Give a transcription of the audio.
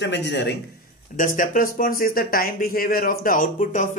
Engineering. The step response is the time behavior of the output of